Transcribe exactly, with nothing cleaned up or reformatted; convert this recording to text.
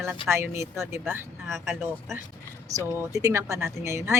Lang tayo nito, 'di ba? Nakakaloka. So, titingnan pa natin ngayon, ha.